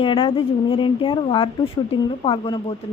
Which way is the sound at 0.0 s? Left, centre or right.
Left.